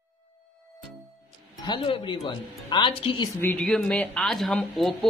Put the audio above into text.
Hello everyone, आज की इस वीडियो में आज हम ओप्पो।